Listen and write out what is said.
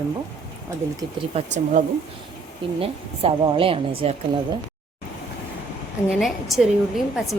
അതിലേക്ക് ഇത്തിരി പച്ചമുളകും പിന്നെ സവാളയാണ് ചേർക്കുന്നത്. അങ്ങനെ ചെറിയുള്ളിയും.